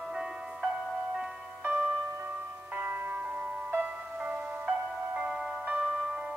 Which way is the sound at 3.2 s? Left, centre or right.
Right.